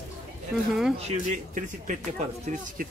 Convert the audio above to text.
Şimdi trisit pet yaparız. Trisit.